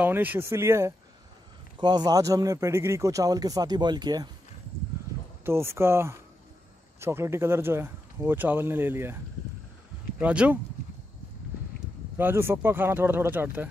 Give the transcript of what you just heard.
Brownish इसीलिए है because आज हमने पेडिग्री को चावल के साथ ही बॉईल किया है, तो उसका चॉकलेटी कलर जो है वो चावल ने ले लिया है। राजू सबका खाना थोड़ा थोड़ा चाटता है।